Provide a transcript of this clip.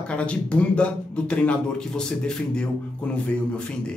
Cara de bunda do treinador que você defendeu quando veio me ofender.